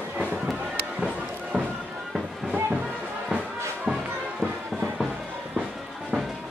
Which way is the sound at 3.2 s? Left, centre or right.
Centre.